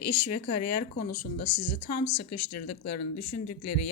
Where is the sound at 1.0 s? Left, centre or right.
Left.